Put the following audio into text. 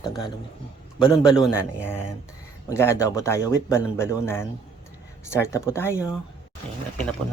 Tagalog. Balon-balunan. Ayan. Mag-aadobo tayo with balon-balunan. Start na po tayo. Ayan, na po.